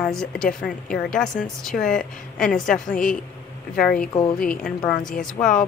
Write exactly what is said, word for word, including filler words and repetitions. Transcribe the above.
Has a different iridescence to it, and is definitely very goldy and bronzy as well.